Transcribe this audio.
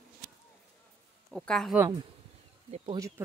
O carvão, depois de pronto.